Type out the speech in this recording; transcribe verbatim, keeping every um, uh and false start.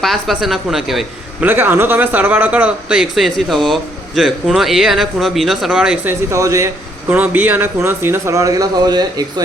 Pass પાસેના ખૂણા કહેવાય. મતલબ કે આનો તમે સરવાળો કરો તો એકસો એંસી થવો જોઈએ. ખૂણો એ અને ખૂણો બીનો સરવાળો એકસો એંસી થવો જોઈએ. ખૂણો બી અને ખૂણો સીનો સરવાળો કેટલો થવો જોઈએ? એકસો.